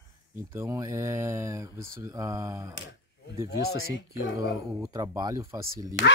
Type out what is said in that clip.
Então, de vista assim que o trabalho facilita.